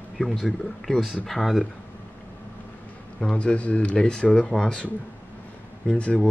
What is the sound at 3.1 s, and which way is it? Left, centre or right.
Speech, centre.